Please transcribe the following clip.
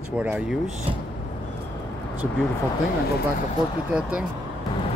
It's what I use. It's a beautiful thing. I go back and forth with that thing.